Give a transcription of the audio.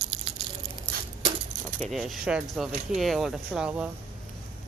Okay, there's shreds over here, all the flour.